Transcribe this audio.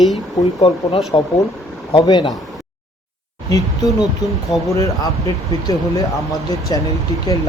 এই পরিকল্পনা সফল হবে না। নিত্য নতুন খবরের আপডেট পেতে হলে আমাদের চ্যানেলটিকে।